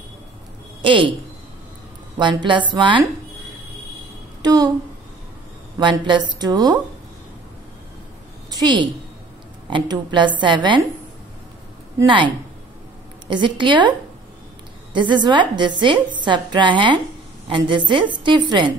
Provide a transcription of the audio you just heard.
8. 1 plus 1, 2. 1 plus 2, 3. And 2 plus 7, 9. Is it clear? This is what? This is subtrahend and this is difference.